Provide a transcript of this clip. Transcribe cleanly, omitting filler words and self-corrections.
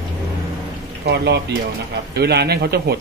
ทอดรอบเดียวนะครับเวลานั้นเขาจะหด